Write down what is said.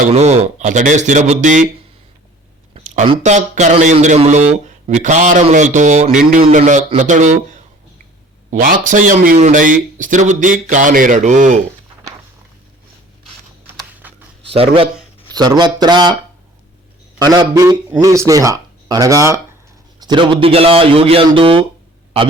అతడే స్థిరబుద్ధి. అంతఃకరణేంద్రియములు వికారములతో నిండి ఉండినతడు వాక్సంయమీయుడై స్థిరబుద్ధి కానేరడు. సర్వత్రా అనభిని స్నేహ అనగా స్థిరబుద్ధి గల యోగి అందు.